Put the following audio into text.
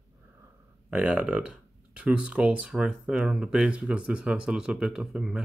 I added two skulls right there on the base because this has a little bit of a